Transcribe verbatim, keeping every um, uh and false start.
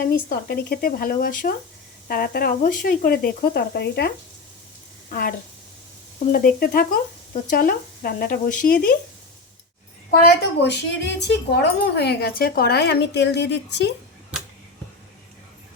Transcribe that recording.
নিরামিষ তরকারি খেতে ভালোবাসো তারা তারা অবশ্যই করে দেখো তরকারিটা, আর তোমরা দেখতে থাকো। তো চলো রান্নাটা বসিয়ে দিই। কড়াই তো বসিয়ে দিয়েছি, গরমও হয়ে গেছে কড়াই। আমি তেল দিয়ে দিচ্ছি।